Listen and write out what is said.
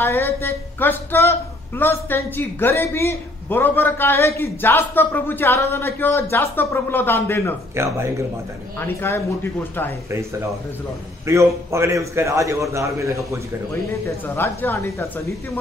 आहे ते कष्ट प्लस त्यांची गरिबी बरोबर काय आहे की जास्त प्रभूची आराधना किंवा जास्त प्रभूला दान देणं. क्या भयंकर बात है। आणि काय मोठी गोष्ट आहे. Praise the Lord. Praise the Lord. प्रियो, पहले उसका राज और धार्मिकता का खोज करो. पहिले त्याचं राज्य आणि त्याचं नीतिमत्व.